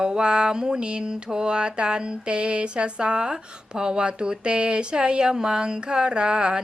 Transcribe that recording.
munindo, tantejasā bhavatu te jayamaṅgalāni.